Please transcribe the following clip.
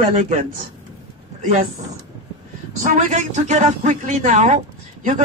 Elegant. Yes. So we're going to get off quickly now. You're